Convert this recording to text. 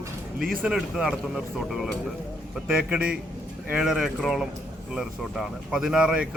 ലീസിനെടുത്ത് നടത്തുന്ന റിസോർട്ടുകളുണ്ട്. ഇപ്പോൾ തേക്കടി 7.5 ഏക്കറോളം ഉള്ള റിസോർട്ടാണ്. 16 ഏക്കർ.